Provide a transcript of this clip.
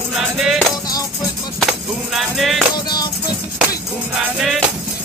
Go down Frenchman Street. Go down Frenchman Street.